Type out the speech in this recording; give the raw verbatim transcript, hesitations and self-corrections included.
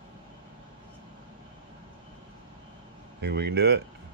Think we can do it?